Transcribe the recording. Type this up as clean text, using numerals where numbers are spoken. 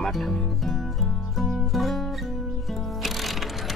Amata.